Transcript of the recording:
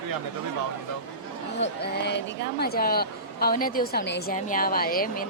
တွေ့ရမယ်ပြောပြပါဦးဒီတော့ ဟုတ်အဲဒီကားမှာကျတော့ပါဝင်တဲ့သရုပ်ဆောင်တွေအရမ်းများပါတယ်မင်း။